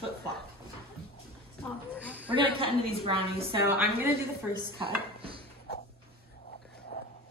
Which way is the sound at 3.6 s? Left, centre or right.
Centre.